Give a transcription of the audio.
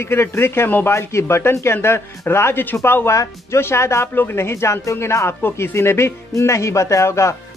Secret trick है, mobile की button के अंदर राज छुपा हुआ है जो शायद आप लोग नहीं जानते होंगे ना, आपको किसी ने भी नहीं बताया होगा।